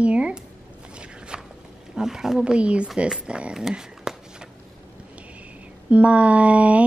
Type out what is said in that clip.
Here. I'll probably use this then. My